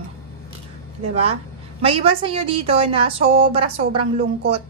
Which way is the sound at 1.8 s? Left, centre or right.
Centre.